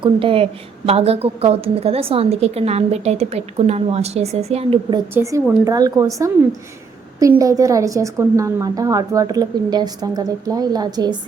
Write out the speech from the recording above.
బాగా కుక్ అవుతుంది కదా, సో అందుకే ఇక్కడ నానబెట్టి అయితే పెట్టుకున్నాను వాష్ చేసేసి. అండ్ ఇప్పుడు వచ్చేసి ఉండ్రాల కోసం పిండి అయితే రెడీ చేసుకుంటున్నాను అనమాట. హాట్ వాటర్లో పిండి వేస్తాం కదా, ఇట్లా ఇలా చేసి.